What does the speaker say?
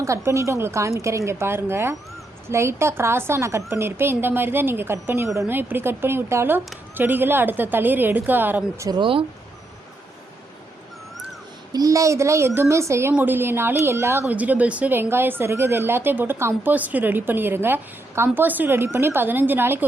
Cut பண்ணிவிட்டு உங்களுக்கு காமிக்கிறேன். இங்கே பாருங்கள், லைட்டாக கிராஸாக நான் கட் பண்ணியிருப்பேன். இந்த மாதிரி தான் நீங்கள் கட் பண்ணி விடணும். இப்படி கட் பண்ணி விட்டாலும் செடிகளை அடுத்த தளிர் எடுக்க ஆரம்பிச்சிரும். இல்லை இதெல்லாம் எதுவுமே செய்ய முடியலனாலும் எல்லா வெஜிடபிள்ஸும் வெங்காய சருகு இது எல்லாத்தையும் போட்டு கம்போஸ்ட் ரெடி பண்ணிடுங்க. கம்போஸ்ட் ரெடி பண்ணி 15 நாளைக்கு.